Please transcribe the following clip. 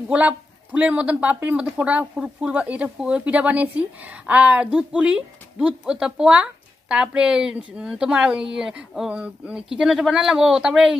গোলাপ ফুলের মতন পাপড়ির মধ্যে ফোটা ফুল এটা পিঠা বানিয়েছি। আর দুধ পুলি, দুধ পোয়া, তারপরে তোমার কি যেন এটা বানালাম, ও তারপরে।